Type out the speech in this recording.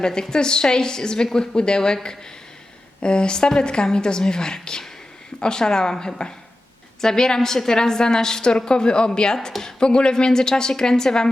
To jest 6 zwykłych pudełek z tabletkami do zmywarki. Oszalałam chyba. Zabieram się teraz za nasz wtorkowy obiad. W ogóle w międzyczasie kręcę Wam